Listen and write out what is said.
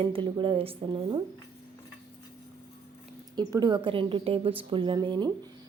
మెంతులు కూడా వేస్తున్నాను. ఇప్పుడు ఒక 2 టేబుల్ స్పూన్ల మేని.